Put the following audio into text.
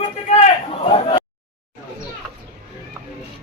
గుర్తుకే.